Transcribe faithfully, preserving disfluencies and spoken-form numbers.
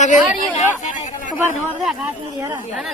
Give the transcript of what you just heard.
ઉભા.